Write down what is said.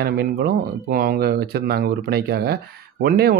மீன்களும் இப்போ அவங்க வச்சுருந்தாங்க விற்பனைக்காக. ஒன்றே.